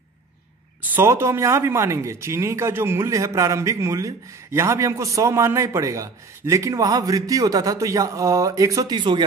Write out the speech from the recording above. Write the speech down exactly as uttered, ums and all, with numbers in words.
सौ तो हम यहां भी मानेंगे, चीनी का जो मूल्य है प्रारंभिक मूल्य, यहां भी हमको सौ मानना ही पड़ेगा, लेकिन वहां वृद्धि होता था तो यहाँ एक सौ तीस हो गया।